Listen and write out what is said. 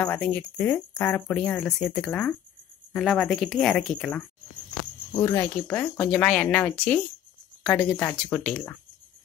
வதங்கிடுத்து காரப்பொடியும் அதில் சேர்த்துக்கலாம். நல்லா வதக்கிட்டு இறக்கிக்கலாம். ஊறுகாய்க்கு இப்போ கொஞ்சமாக எண்ணெய் வச்சு கடுகு தாளித்து கொட்டிடலாம்.